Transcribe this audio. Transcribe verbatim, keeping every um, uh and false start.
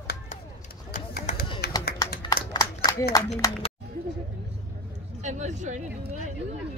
Yeah, Emma's trying to do that.